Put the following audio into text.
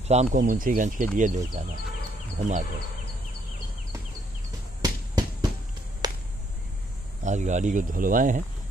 शाम को मुंशीगंज के लिए ले जाना, घुमा दो। आज गाड़ी को धुलवाए हैं।